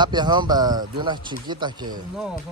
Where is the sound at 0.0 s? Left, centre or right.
Centre.